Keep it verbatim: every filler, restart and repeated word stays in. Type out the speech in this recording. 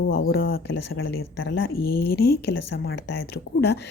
ಅವರ ಕೆಲಸಗಳಲ್ಲಿ ಇರ್ತಾರಲ್ಲ, ಏನೇ ಕೆಲಸ ಮಾಡ್ತಾಯಿದ್ರು ಕೂಡ.